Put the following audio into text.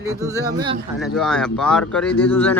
લીધું છે અમે અને જો અહીંયા પાર કરી દીધું છે.